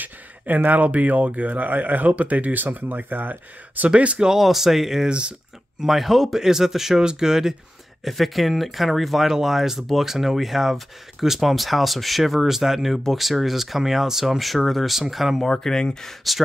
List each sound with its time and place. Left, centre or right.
0.7 s speech: right
3.9 s speech: right
4.3 s speech: centre
8.0 s speech: centre
15.4 s speech: centre